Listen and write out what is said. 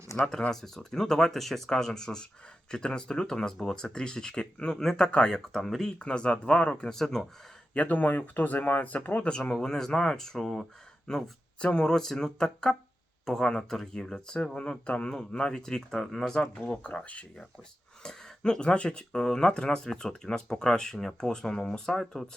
На 13%. Ну, давайте ще скажемо, що ж 14 лютого в нас було, це трішечки, ну, не така, як там рік назад, 2 роки, але все одно. Я думаю, хто займається продажами, вони знають, що, ну, в цьому році, ну, така погана торгівля. Це воно там, ну, навіть рік назад було краще якось. Ну, значить, на 13% у нас покращення по основному сайту.